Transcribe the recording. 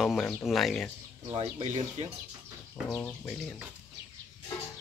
ប្រហែលតម្លៃវា តម្លៃ3លានជាង អូ3លាន។